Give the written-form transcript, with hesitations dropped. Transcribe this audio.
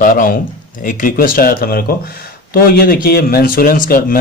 बता रहा हूँ, एक रिक्वेस्ट आया था मेरे को। तो ये देखिए, ये मेंसुरेशन